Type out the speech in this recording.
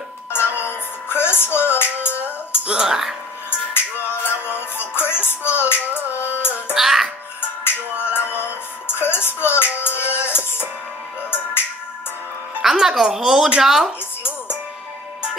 All I want for Christmas. Ugh. You all I want for Christmas. Ah. You all I want for Christmas. I'm not gonna hold y'all. It's you.